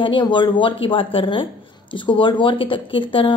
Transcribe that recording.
यानी हम world war की बात कर रहे हैं, जिसको वर्ल्ड वॉर की तरह।